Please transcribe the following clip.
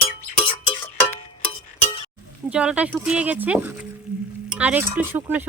জলটা শুকিয়ে গেছে, আর একটু শুকনো।